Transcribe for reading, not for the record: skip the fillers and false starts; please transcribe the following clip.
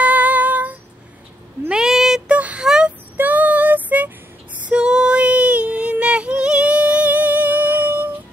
मैं तो हफ्तों से सोई नहीं।